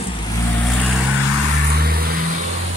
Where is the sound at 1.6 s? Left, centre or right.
Right.